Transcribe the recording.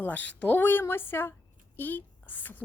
Влаштовуємося і слухаємо.